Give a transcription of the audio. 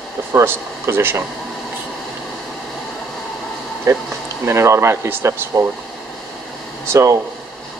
The first position. Okay, and then it automatically steps forward. So